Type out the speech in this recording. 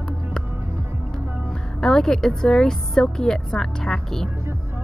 I like it. It's very silky. It's not tacky.